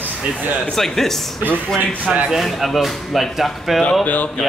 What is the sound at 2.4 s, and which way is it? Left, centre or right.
Speech, centre.